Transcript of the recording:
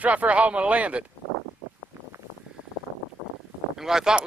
Try for how I'm gonna land it. And what I thought